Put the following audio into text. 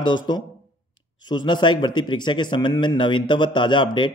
दोस्तों, सूचना सहायक भर्ती परीक्षा के संबंध में नवीनतम व ताज़ा अपडेट।